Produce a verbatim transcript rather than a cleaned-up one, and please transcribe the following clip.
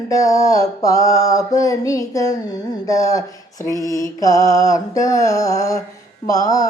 പാപനികന്ത ശ്രീകാന്ത. മാ.